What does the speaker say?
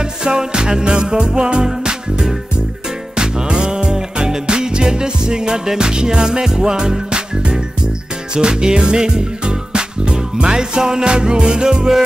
Sound and number one. And the DJ, the singer, them can't make one. So hear me, my sound I rule the world.